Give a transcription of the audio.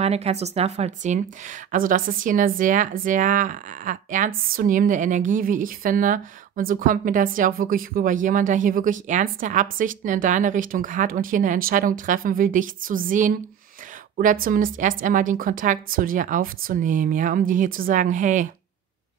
Meine, kannst du es nachvollziehen? Also das ist hier eine sehr, sehr ernstzunehmende Energie, wie ich finde. Und so kommt mir das ja auch wirklich rüber. Jemand, der hier wirklich ernste Absichten in deine Richtung hat und hier eine Entscheidung treffen will, dich zu sehen oder zumindest erst einmal den Kontakt zu dir aufzunehmen, ja, um dir hier zu sagen, hey,